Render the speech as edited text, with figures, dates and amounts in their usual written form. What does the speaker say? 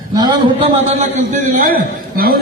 ನಾವೇನು ಹುಟ್ಟ ಮಾತಾಡ್ಲಕ್ ಕಲ್ತಿದಿಲ್ಲ ನಾವು.